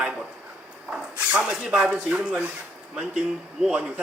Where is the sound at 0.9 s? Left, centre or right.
Centre.